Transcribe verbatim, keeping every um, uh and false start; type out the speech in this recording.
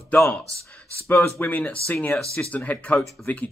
Darts. Spurs women senior assistant head coach Vicky